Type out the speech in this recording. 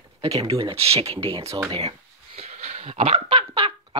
Look at him doing the chicken dance over there.